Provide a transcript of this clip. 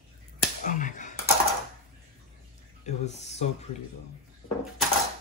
Oh my god. It was so pretty though.